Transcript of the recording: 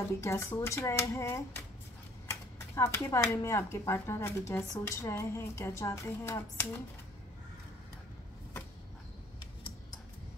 अभी क्या सोच रहे हैं आपके बारे में, आपके पार्टनर अभी क्या सोच रहे हैं, क्या चाहते हैं आपसे।